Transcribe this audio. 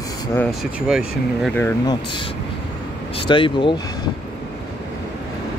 Situation where they're not stable.